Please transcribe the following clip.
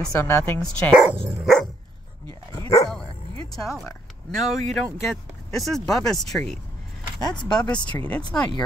So nothing's changed. Yeah, you tell her. You tell her. No, you don't get... This is Bubba's treat. That's Bubba's treat. It's not your